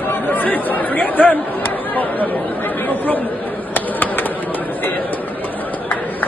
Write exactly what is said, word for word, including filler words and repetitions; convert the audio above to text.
That's it. Forget them. No problem.